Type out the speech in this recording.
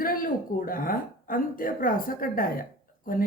ಇದರಲ್ಲೂ ಕೂಡ ಅಂತ್ಯಪ್ರಾಸ ಕಡ್ಡಾಯ. ಕೊನೆ.